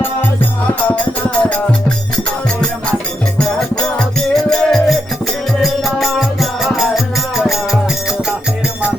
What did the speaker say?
যায় না। কাছের মানুষ কথা দিলে ফিরে নেওয়া যায় না। কাছের।